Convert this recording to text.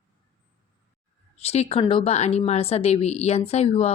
श्री खंडोबा आणि म्हाळसादेवी यांचा विवाह.